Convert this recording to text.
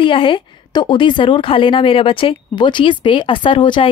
दिया है तो उदी ज़रूर खा लेना मेरे बच्चे, वो चीज़ बेअसर हो जाएगी।